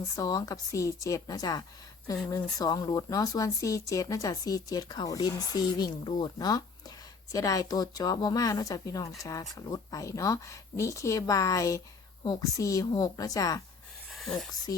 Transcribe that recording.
2กับ 47เนาะจ้ะ112หลุดเนาะส่วน 47เนาะจ้ะ47เข่าดิน4วิ่งรูดเนาะ เสียดายตัวจอบ่มาเนาะจ้ะพี่น้องจ้ากระลุดไปเนาะนี่เคบาย646เนาะจ้ะ6 4